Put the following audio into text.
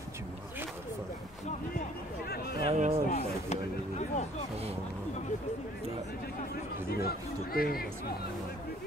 Tu marches à la fin. Ah ouais. J'ai dit, mais tu te perds à ce moment-là.